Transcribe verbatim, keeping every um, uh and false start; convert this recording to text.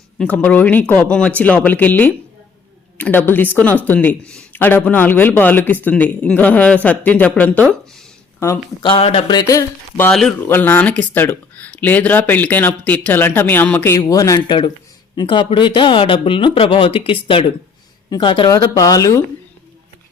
ఇంకా రోహిణి కోపం వచ్చి లోపలికి వెళ్ళి డబ్బులు తీసుకొని వస్తుంది. ఆ డబ్బు నాలుగు వేలు బాలుకి ఇస్తుంది. ఇంకా సత్యం చెప్పడంతో ఆ డబ్బులు అయితే బాలు వాళ్ళ నాన్నకి ఇస్తాడు. లేదురా, పెళ్ళికైనా అప్పు తీర్చాలంట, మీ అమ్మకి ఇవ్వు అని అంటాడు. ఇంకా అప్పుడు అయితే ఆ డబ్బులను ప్రభావతికి ఇస్తాడు. ఇంకా ఆ తర్వాత బాలు.